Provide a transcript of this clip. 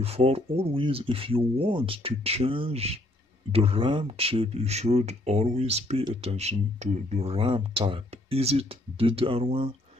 For always, if you want to change the RAM chip, you should always pay attention to the RAM type. Is it DDR1?